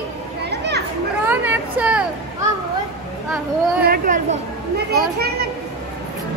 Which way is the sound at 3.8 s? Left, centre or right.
Right.